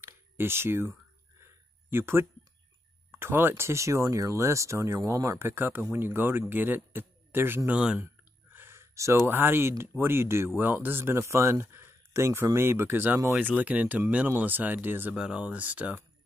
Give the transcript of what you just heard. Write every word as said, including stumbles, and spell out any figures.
issue. You put toilet tissue on your list on your Walmart pickup, and when you go to get it, it there's none. So how do you, what do you do? Well, this has been a fun thing for me because I'm always looking into minimalist ideas about all this stuff.